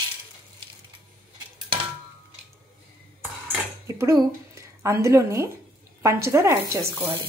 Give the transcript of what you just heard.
ఇప్పుడు అందులోనే పంచదార యాడ్ చేసుకోవాలి.